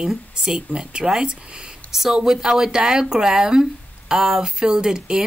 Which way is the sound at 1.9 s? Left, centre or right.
Centre.